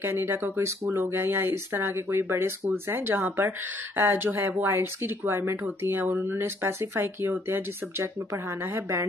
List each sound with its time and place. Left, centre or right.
0.0 s speech: right